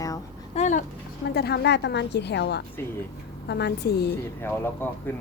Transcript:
แล้วมันจะทำได้ประมาณกี่แถวอะ สี่ ประมาณสี่ สี่แถวแล้วก็ขึ้น